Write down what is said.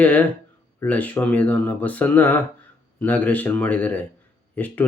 ಒಳ್ಳೆ ಅಶ್ವಮೇಧ ಅನ್ನೋ ಬಸ್ಸನ್ನು ಇನಾಗ್ರೇಷನ್ ಮಾಡಿದ್ದಾರೆ. ಎಷ್ಟು.